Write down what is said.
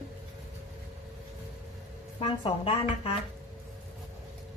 บังสองด้านนะคะ